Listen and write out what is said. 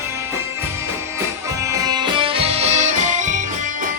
(no speech)